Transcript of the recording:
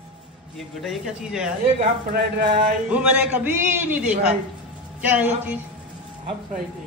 ये बेटा ये क्या चीज़ है यार? एक half fried rice. वो मैंने कभी नहीं देखा। क्या है ये चीज़? Half fried.